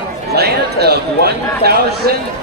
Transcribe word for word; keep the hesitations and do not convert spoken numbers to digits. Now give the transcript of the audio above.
Land of one thousand.